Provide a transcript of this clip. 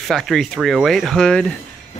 Factory 308 hood.